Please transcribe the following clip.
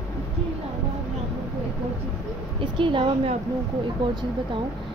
इसके अलावा मैं आप लोगों को एक और चीज़ बताऊँ।